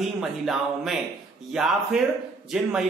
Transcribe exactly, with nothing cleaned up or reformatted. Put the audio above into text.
महिलाओं में, या फिर जिन महिलाओं।